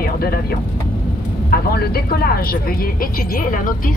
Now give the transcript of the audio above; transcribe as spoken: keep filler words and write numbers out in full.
De l'avion. Avant le décollage, veuillez étudier la notice.